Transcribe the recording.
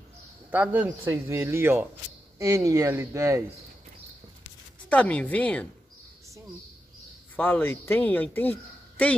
Tá dando pra vocês verem ali, ó. NL10. Você tá me vendo? Sim. Fala aí, tem.